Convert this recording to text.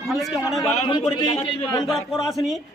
পুলিশকে অনেকবার ফোন করেছি, ফোন করার পর আসেনি।